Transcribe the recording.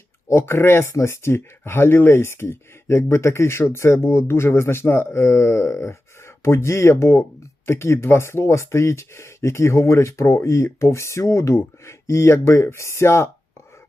Окресності Галілейській. Якби такий, що це було дуже визначна подія, бо такі два слова стоїть, які говорять про і повсюду, і якби вся.